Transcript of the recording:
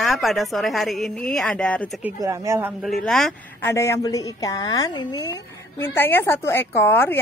Pada sore hari ini ada rezeki gurame, alhamdulillah ada yang beli ikan. Ini mintanya satu ekor.